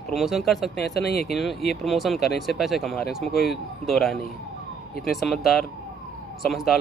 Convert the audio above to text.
Promotion कर सकते हैं, ऐसा नहीं है कि ये प्रमोशन कर रहे हैं, इससे पैसे कमा रहे हैं, इसमें कोई दो राय नहीं है। इतने समझदार।